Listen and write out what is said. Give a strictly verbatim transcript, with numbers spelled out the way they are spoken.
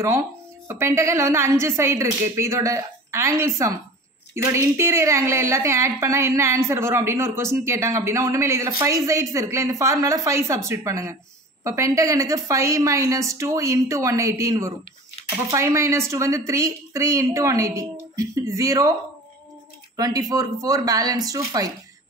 இப்போ பென்டகனில் வந்து அஞ்சு சைடு இருக்குது. இப்போ இதோட ஆங்கிள் சம், இதோட இன்டீரியர் ஆங்கிள் எல்லாத்தையும் ஆட் பண்ணால் என்ன ஆன்சர் வரும் அப்படின்னு ஒரு கொஸ்டின் கேட்டாங்க அப்படின்னா, ஒன்றுமே இல்லை, இதில் ஃபைவ் சைட்ஸ் இருக்குல்ல, இந்த ஃபார்முலால ஃபைவ் சப்ஸ்டியூட் பண்ணுங்க. இப்போ பென்டகனுக்கு five minus two into one எயிட்டின்னு வரும். அப்போ five minus two வந்து three, three into one eighty, zero, twenty ஃபோருக்கு four, balance two five.